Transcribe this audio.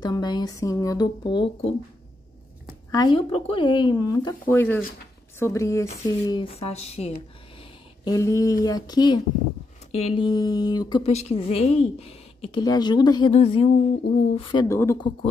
Também, assim, eu dou pouco. Aí eu procurei muita coisa sobre esse sachê. Ele aqui, o que eu pesquisei é que ele ajuda a reduzir o fedor do cocô.